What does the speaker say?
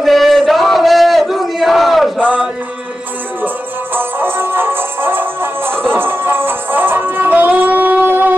जावे दुनिया सारी।